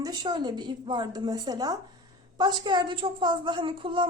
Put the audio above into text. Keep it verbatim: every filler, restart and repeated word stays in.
Şöyle bir ip vardı mesela. Başka yerde çok fazla hani kullan.